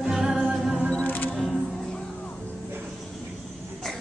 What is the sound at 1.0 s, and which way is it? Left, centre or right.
Music, left.